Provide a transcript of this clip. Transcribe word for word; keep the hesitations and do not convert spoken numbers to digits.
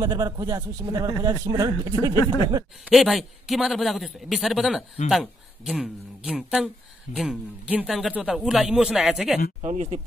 सिंहदरबार खोजेको छु, सिंहदरबार खोजेको छु, सिंहदरबार भेटिँदै भेटिँदैन। ए भाइ के मादल बजाएको त्यस्तो, बिस्तारै बजा न, ताङ घिन घिन ताङ घिन घिन ताङ गर्छ, तर उसलाई इमोसन आएछ क्या। अनि यस्तै।